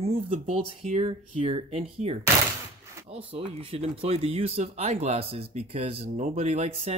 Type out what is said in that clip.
Remove the bolts here, here, and here. Also, you should employ the use of eyeglasses because nobody likes sand.